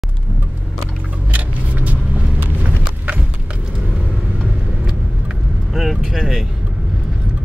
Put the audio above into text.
Okay.